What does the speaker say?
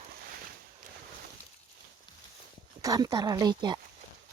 Kantaralija.